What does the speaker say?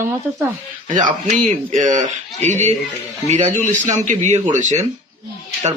মতো তো। আচ্ছা, আপনি এই যে মিরাজুল ইসলামকে বিয়ে করেছেন, তার